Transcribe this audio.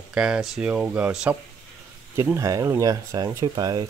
Casio G-Shock chính hãng luôn nha, sản xuất tại.